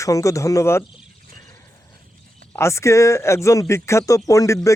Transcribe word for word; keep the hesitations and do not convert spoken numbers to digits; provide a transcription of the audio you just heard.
অসংখ্য ধন্যবাদ। আজকে একজন বিখ্যাত পণ্ডিত।